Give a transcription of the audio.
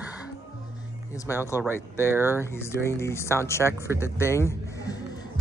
Here's my uncle right there. He's doing the sound check for the thing.